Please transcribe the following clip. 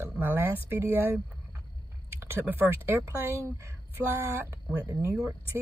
My last video, took my first airplane flight, went to New York City.